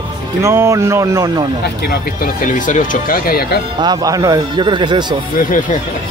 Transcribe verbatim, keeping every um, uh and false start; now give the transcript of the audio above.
No, no, no, no, no. Ah, es que no has visto los televisores ocho K que hay acá. Ah, ah, no, yo creo que es eso.